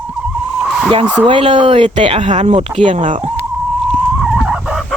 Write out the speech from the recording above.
อย่างสวยเลย แต่อาหารหมดเกลี้ยงแล้ว